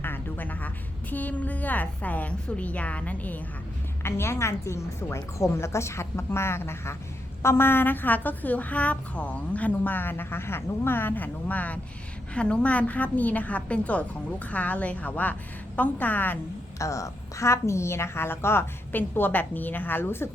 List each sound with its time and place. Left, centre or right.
0.0 s music: left
1.1 s a woman's voice: left
4.0 s a woman's voice: left
16.7 s a woman's voice: left